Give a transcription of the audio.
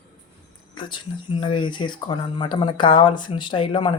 ఇట్లా చిన్న చిన్నగా వేసేసుకోవాలన్నమాట. మనకు కావాల్సిన స్టైల్లో మనం.